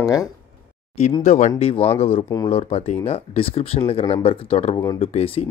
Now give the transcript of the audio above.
இந்த வண்டி வாங்க விருப்பம் உள்ளவர் பார்த்தீங்கன்னா டிஸ்கிரிப்ஷனில் இருக்கிற நம்பருக்கு தொடர்பு கொண்டு பேசி.